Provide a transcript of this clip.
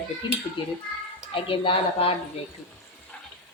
ತಿನ್ಪುಜೆರ್, ಹಾಗೆ ದಾಲ ಪಾಡ್ಬೇಕು.